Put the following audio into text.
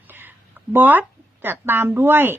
Bought จะตามด้วย